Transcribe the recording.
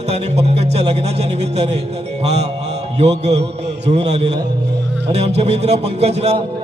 आणि पंकजच्या लग्नाच्या निमित्ताने हा योग जुळून आलेला आहे आणि आमच्या मित्र पंकजला.